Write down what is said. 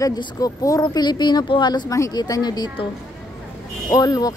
Diyos ko, puro Pilipino po halos makikita nyo dito. All walks.